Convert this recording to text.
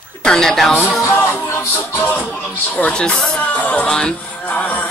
Turn that down. Or just hold on.